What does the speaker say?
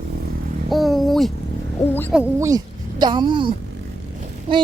โอ้ยโอ้ยโอ้ยดำ